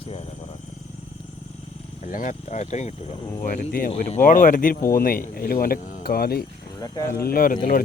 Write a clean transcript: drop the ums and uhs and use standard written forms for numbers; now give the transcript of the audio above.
അല്ലെങ്കിൽ അത്രയും കിട്ടൂല. വരുതി ഒരുപാട് വരുതി പോകുന്നേ. അതിൽ ഓന്റെ കാല് നല്ല ഉരത്തിൽ.